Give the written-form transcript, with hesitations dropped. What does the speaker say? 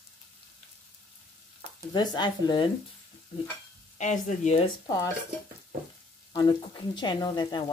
This I've learned as the years passed on a cooking channel that I